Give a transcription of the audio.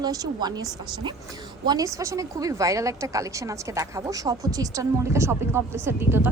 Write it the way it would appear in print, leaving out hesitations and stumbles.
আসছি one years ফ্যাশনে। One years ফ্যাশনে খুবই ভাইরাল একটা কালেকশন আজকে দেখাবো। সব হচ্ছে ইস্টার্ন মল্লিকা শপিং কমপ্লেক্সের দ্বিতীয়তলা।